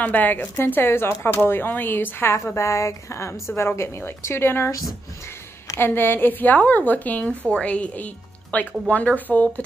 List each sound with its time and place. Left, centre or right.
0.0 s speech: left
2.3 s a woman's voice: left
5.8 s speech: left